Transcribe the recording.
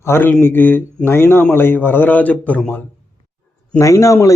அருள்மிகு நைனாமலை வரதராஜ பெருமாள். நைனாமலை.